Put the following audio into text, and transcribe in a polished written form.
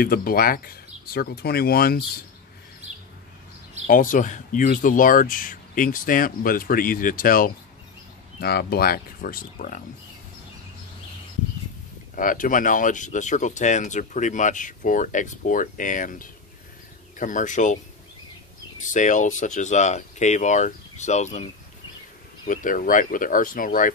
The black Circle 21s also use the large ink stamp, but it's pretty easy to tell black versus brown. To my knowledge, the Circle 10s are pretty much for export and commercial sales, such as Kavar sells them with their arsenal rifle.